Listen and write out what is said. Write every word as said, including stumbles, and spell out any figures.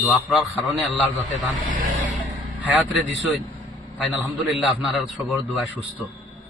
দোয়া করার কারণে আল্লাহর যাতে তান হায়াতরে দিছইন, তাই আলহামদুলিল্লাহ আপনার সবর দোয়া সুস্থ।